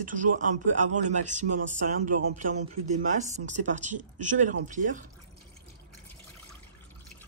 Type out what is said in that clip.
C'est toujours un peu avant le maximum, hein, ça sert à rien de le remplir non plus des masses. Donc c'est parti, je vais le remplir.